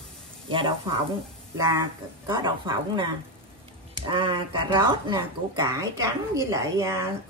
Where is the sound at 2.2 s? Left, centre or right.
Centre.